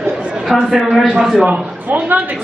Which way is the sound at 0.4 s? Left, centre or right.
Centre.